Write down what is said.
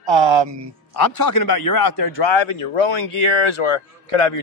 I'm talking about you're out there driving your rowing gears, or could have your